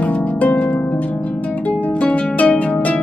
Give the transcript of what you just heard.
(no speech)